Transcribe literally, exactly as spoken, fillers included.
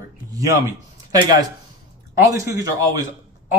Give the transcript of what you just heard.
Yummy. Hey guys, all these cookies are always